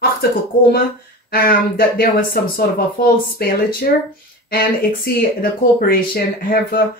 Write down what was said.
Achtergekomen that there was some sort of a false spelletje. En ik zie de corporation hebben.